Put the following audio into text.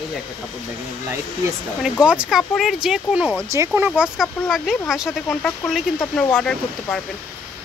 এই যে একটা কাপড় দেখেন, light PS colour. মানে গজ কাপড়ের যে কোনো গজ কাপড় লাগলে ভাইয়ের সাথে কন্ট্যাক্ট করলে কিন্তু আপনারা অর্ডার করতে পারবেন।